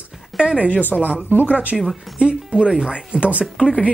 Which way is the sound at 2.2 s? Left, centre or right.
Right.